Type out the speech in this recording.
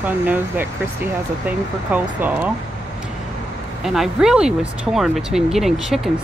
Everyone knows that Christy has a thing for coleslaw. And I really was torn between getting chicken